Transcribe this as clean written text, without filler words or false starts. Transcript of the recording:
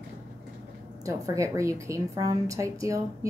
Don't forget where you came from type deal, you